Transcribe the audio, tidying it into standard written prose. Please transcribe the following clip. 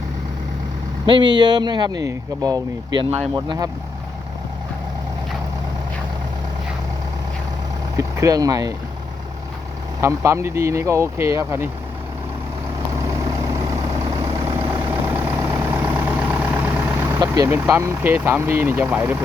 ไม่มีเยิ้มนะครับนี่กระบอกนี่เปลี่ยนใหม่หมดนะครับ ฟิตเครื่องใหม่ ทำปั๊มดีๆนี่ก็โอเคครับคันนี้ ถ้าเปลี่ยนเป็นปั๊ม K3V นี่จะไหวหรือเปล่า